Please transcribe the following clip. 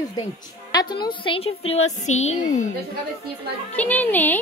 Os dentes. Ah, tu não sente frio assim? Deixa a cabecinha pro lado de Que neném.